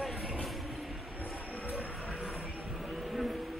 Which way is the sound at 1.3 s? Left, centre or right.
Left.